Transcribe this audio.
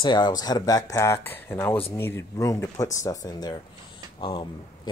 Say I had a backpack and I was needed room to put stuff in there.